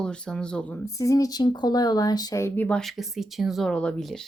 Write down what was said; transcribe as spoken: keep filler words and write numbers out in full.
Olursanız olun. Sizin için kolay olan şey bir başkası için zor olabilir.